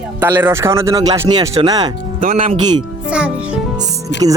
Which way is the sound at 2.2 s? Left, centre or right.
Right.